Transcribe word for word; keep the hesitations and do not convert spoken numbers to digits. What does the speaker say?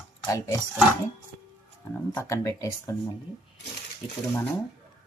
కలిపేసుకొని మనం పక్కన పెట్టేసుకొని మళ్ళీ ఇప్పుడు మనం.